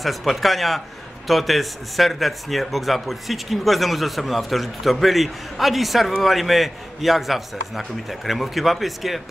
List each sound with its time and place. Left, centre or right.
0.0 s a man's voice: centre